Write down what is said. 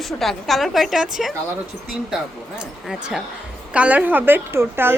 টাকা। কালার কয়টা আছে? কালার হচ্ছে তিনটা আপু, হ্যাঁ। আচ্ছা, কালার হবে টোটাল।